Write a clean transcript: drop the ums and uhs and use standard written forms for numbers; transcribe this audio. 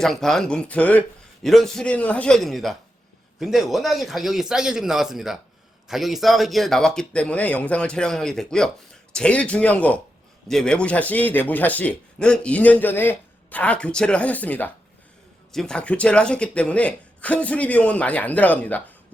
장판, 문틀 이런 수리는 하셔야 됩니다. 근데 워낙에 가격이 싸게 지금 나왔습니다. 가격이 싸게 나왔기 때문에 영상을 촬영하게 됐고요. 제일 중요한 거, 이제 외부 샤시, 내부 샤시는 2년 전에 다 교체를 하셨습니다. 지금 다 교체를 하셨기 때문에 큰 수리 비용은 많이 안 들어갑니다.